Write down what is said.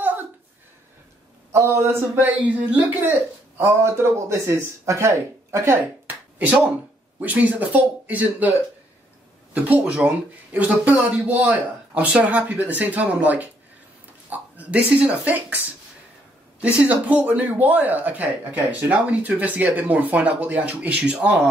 Oh, that's amazing. Look at it. Oh, I don't know what this is. Okay, okay. It's on, which means that the fault isn't that the port was wrong, it was the bloody wire. I'm so happy, but at the same time, I'm like, this isn't a fix. This is I bought a new wire. Okay, okay, so now we need to investigate a bit more and find out what the actual issues are.